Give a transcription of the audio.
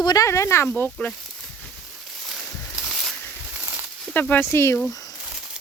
บ่ได้เลย น้ำบกเลย มีแต่ปลาซิว